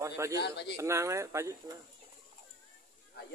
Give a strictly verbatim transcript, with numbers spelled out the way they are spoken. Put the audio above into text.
Awas Pak Haji, tenang ya Pak Haji, tenang.